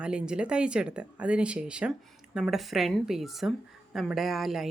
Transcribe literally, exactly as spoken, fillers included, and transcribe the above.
നാലിഞ്ചിൽ തയ്ച്ചെടുത്ത്. അതിന് ശേഷം നമ്മുടെ ഫ്രണ്ട് പീസും നമ്മുടെ ആ ലൈ.